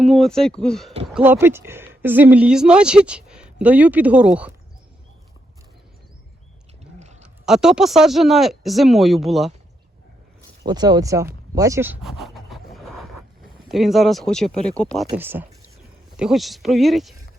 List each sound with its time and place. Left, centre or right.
0.0 s speech: centre
7.4 s speech: centre
10.7 s a sound: centre
13.7 s speech: centre